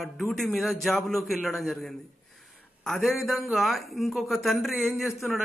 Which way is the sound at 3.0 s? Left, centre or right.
Centre.